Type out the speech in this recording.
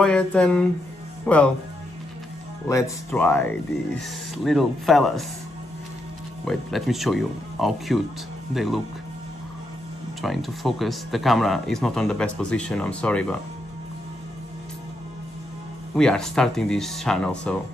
It and, well, let's try these little fellas. Wait, let me show you how cute they look. I'm trying to focus. The camera is not on the best position, I'm sorry, but we are starting this channel, so.